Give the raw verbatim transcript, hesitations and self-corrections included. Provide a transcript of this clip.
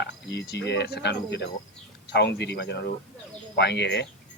အရေးကြီးတဲ့စခန်းတစ်ခုဖြစ်တယ်ပေါ့။ချောင်းစီဒီမှာကျွန်တော်တို့ဝိုင်းခဲ့တယ်။